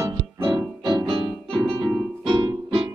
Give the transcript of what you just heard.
(no speech)